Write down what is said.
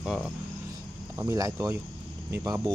ก็มีหลายตัวอยู่ มีปลาบู